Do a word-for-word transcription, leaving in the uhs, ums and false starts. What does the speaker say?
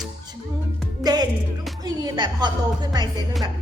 ฉันต้องเด่นต้องอย่างงี้แต่พอโตขึ้น mindset มันแบบ